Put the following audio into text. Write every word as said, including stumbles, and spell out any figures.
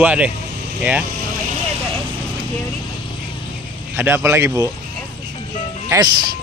Dua deh, ya. Kalau ini ada es susu jelly. Ada apa lagi, Bu? Es susu jelly. Es.